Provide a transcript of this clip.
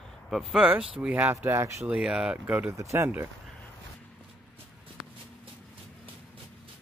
But first, we have to actually go to the tender.